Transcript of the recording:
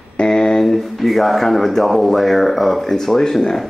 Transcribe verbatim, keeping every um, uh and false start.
And you got kind of a double layer of insulation there.